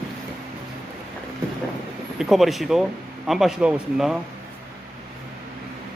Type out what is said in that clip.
Recovery 시도, armbar 시도하고 있습니다.